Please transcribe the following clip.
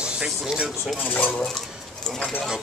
100% Pinot Noir. Então,